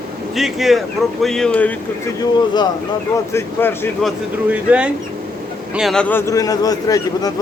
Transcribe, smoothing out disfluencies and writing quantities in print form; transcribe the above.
Тільки пропоїли від кокцидіоза на 21-22 день. Ні, на 22, на 23, бо на